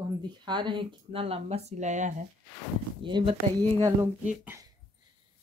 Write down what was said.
हम दिखा रहे हैं कितना लंबा सिलाया है, ये बताइएगा लोग कि।